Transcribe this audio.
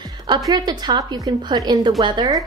Up here at the top, you can put in the weather.